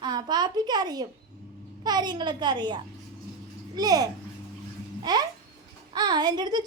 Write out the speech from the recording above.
ആ പാപ്പിക്ക് അറിയും, കാര്യങ്ങളൊക്കെ അറിയാം അല്ലേ? ആ എന്റെ അടുത്ത്.